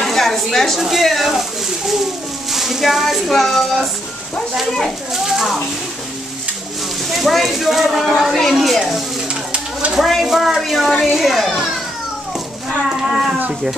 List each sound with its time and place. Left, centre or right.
0.0 s speech: centre
2.5 s speech: centre
5.1 s speech: centre
7.1 s speech: centre
9.3 s a sound: right
9.9 s speech: centre
10.2 s speech: centre
12.9 s speech: centre